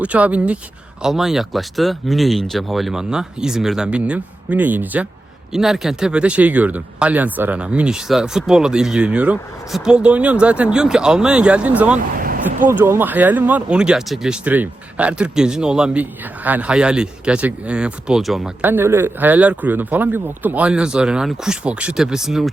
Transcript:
Uçağa bindik. Almanya yaklaştı. Münih'e ineceğim havalimanına. İzmir'den bindim. Münih'e ineceğim. İnerken tepede şey gördüm. Allianz Arena, Münih. Futbolla da ilgileniyorum. Futbolda oynuyorum zaten, diyorum ki Almanya'ya geldiğim zaman futbolcu olma hayalim var, onu gerçekleştireyim. Her Türk gencinin olan bir yani hayali, gerçek futbolcu olmak. Ben de öyle hayaller kuruyordum falan, bir baktım Allianz Arena, hani kuş bakışı tepesinden.